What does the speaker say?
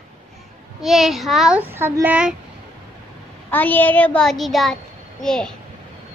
ये हाउस हमें और ये रे बॉडीगार्ड ये।